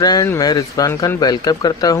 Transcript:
Friend, मैं Rizwan Khan welcome करता हूं।